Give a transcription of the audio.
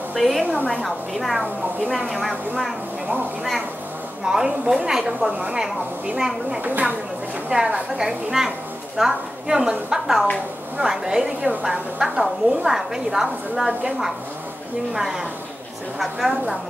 Tiếng hôm nay học kỹ năng, một kỹ năng, ngày mai học kỹ năng, ngày mốt học kỹ năng. Mỗi 4 ngày trong tuần, mỗi ngày mà học một kỹ năng, đến ngày thứ năm thì mình sẽ kiểm tra lại tất cả các kỹ năng đó. Nhưng mà mình bắt đầu, các bạn để ý đi, khi mà mình bắt đầu muốn làm cái gì đó mình sẽ lên kế hoạch, nhưng mà sự thật á, là mình.